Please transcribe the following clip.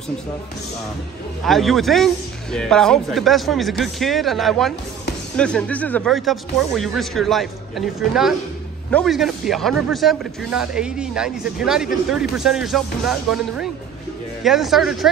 Some stuff. You would think, but I hope the best for him. He's a good kid, and I want. Listen, this is a very tough sport where you risk your life, and if you're not, nobody's going to be 100%, but if you're not 80, 90, if you're not even 30% of yourself, do not go in the ring. Yeah. He hasn't started training.